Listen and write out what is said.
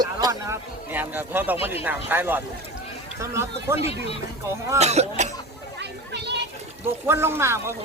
ร้อนนะครับ เนี่ยครับเขาต้องมาดื่มน้ำคลายร้อน สำหรับทุกคนที่ดื่มแอลกอฮอล์ครับผม บกควรลงน้ำครับผม